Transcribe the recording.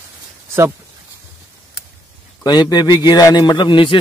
सब कहीं पे भी गिरा नहीं, मतलब नीचे।